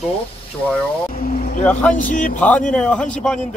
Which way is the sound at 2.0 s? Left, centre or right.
Left.